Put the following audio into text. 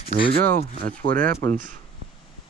There we go. That's what happens.